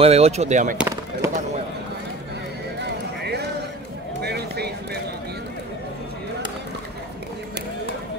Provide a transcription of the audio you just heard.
9-8 de AMEC. Pelota nueva.